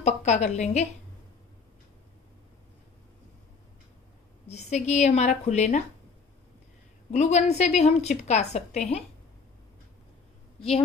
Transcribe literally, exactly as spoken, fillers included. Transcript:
पक्का कर लेंगे, जिससे कि ये हमारा खुले ना। ग्लू गन से भी हम चिपका सकते हैं। ये।